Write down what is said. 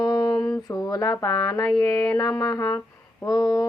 ఓం శూలపానయే నమః. ఓం.